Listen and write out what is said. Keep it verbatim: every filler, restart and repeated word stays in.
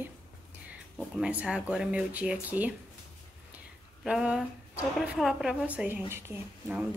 Vou começar agora meu dia aqui. Pra, só pra falar pra vocês, gente, que não